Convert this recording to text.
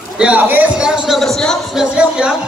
Ya, oke, sekarang sudah bersiap, sudah siap ya.